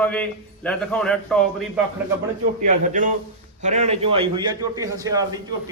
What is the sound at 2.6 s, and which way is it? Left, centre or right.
A man's voice, right.